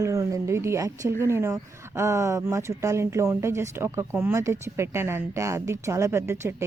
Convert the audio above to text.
ఉండింది. ఇది యాక్చువల్గా నేను మా చుట్టాల ఇంట్లో ఉంటే జస్ట్ ఒక కొమ్మ తెచ్చి పెట్టాను అంతే. అది చాలా పెద్ద చెట్టు.